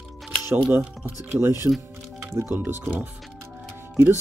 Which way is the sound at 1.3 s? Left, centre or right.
Right.